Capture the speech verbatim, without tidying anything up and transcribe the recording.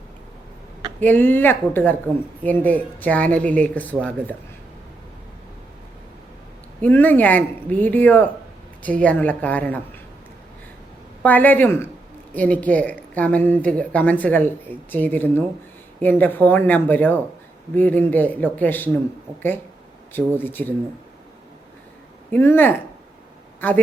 എല്ലാ കൂട്ടുകാർക്കും എന്റെ ചാനലിലേക്ക് സ്വാഗതം. ഇന്ന് ഞാൻ വീഡിയോ ചെയ്യാനുള്ള കാരണം, പലരും എനിക്ക് കമൻറ്റ് കമൻസുകൾ ചെയ്തിരുന്നു. എന്റെ ഫോൺ നമ്പരോ വീടിന്റെ ലൊക്കേഷനും ഒക്കെ ചോദിച്ചിരുന്നു. ഇന്ന്.